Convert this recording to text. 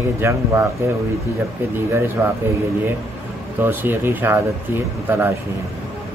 कि जंग वाक़ हुई थी, जबकि दीगर इस वाक़े के लिए तौसीक़ी शहादत की मुतलाशी हैं।